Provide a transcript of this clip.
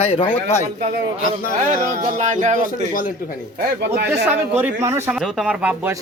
ভাই রহমত ভাই, আপনার উদ্দেশ্যটা বলেন একটুখানি। উদ্দেশ্য আমি গরিব মানুষ, যেহেতু আমার বাপ বয়স।